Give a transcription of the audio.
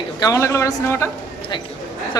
কেমন লাগলো ম্যাডাম সিনেমাটা? Thank you.